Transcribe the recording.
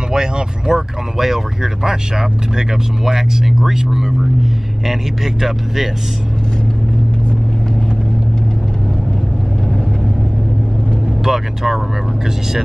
The way home from work, on the way over here to my shop to pick up some wax and grease remover, and he picked up this bug and tar remover because he said